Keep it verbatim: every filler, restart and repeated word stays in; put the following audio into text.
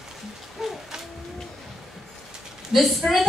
The Spirit.